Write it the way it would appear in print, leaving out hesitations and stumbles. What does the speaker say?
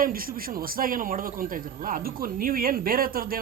Distribution ಹೊಸದಾಗಿ ಏನೋ ಮಾಡಬೇಕು ಅಂತ ಇದ್ರಲ್ಲ, ಅದಕ್ಕೂ ನೀವು ಏನು ಬೇರೆ ಥರದ್ದು.